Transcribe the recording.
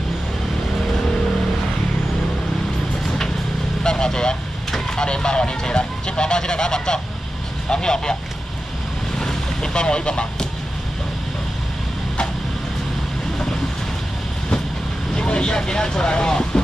等偌济啊？阿连麻烦你坐来，这盘肉这个共我搬走，放去后壁，你帮我一个忙。这个鱼仔今仔出来吼。